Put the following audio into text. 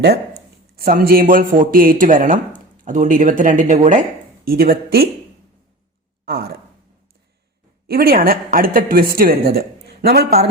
Some ചെയ്യുമ്പോൾ 48 വരണം. അതുകൊണ്ട് 22-ന്റെ കൂടെ 26. ഇവിടെയാണ് അടുത്ത ട്വിസ്റ്റ് വരുന്നത്. നമ്മൾ പറഞ്ഞ.